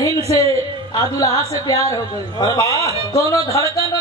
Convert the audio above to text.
से आ दुल्हा से प्यार हो गई। अरे वाह। कोनो धड़कन।